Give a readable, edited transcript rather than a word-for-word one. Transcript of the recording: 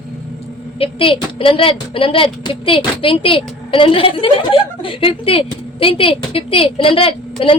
50, 100, 100, 50, 20, 100, 50, 20, 50, 100, 100.